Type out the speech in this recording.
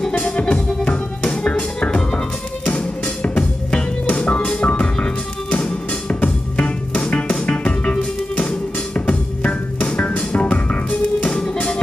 (no speech)